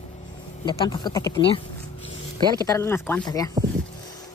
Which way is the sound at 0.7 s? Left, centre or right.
Centre.